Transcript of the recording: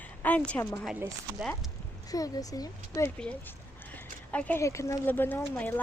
Ançam Mahallesi'nde. Şöyle göstereyim. Böyle bir yer işte. Arkadaşlar, kanala abone olmayı,